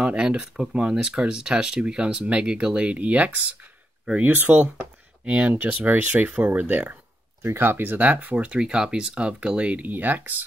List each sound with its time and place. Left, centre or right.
0.0 s speech: centre